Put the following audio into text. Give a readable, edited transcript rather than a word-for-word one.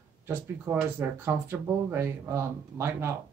Just because they're comfortable, they might not.